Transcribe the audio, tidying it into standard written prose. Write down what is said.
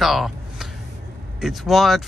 Car. It's wired.